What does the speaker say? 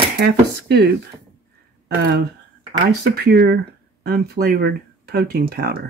Half a scoop of Isopure unflavored protein powder.